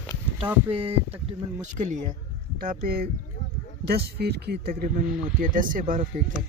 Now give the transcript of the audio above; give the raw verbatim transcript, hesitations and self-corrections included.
Top पे तकरीबन मुश्किल ही है। टॉप पे दस फीट की तकरीबन होती है, दस से बारह फीट तक।